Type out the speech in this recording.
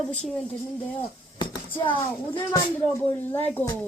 보시면 되는데요. 자, 오늘 만들어 볼 레고.